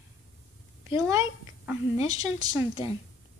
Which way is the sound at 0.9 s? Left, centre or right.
Centre.